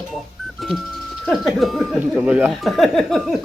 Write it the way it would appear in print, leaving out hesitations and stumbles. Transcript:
Tuloy ah.